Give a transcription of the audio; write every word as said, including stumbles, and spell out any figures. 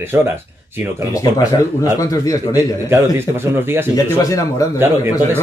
Tres horas, sino que a lo mejor Tienes que pasar unos cuantos días con ella, ¿eh? Claro, tienes que pasar unos días. Y ya te vas enamorando. Claro, entonces.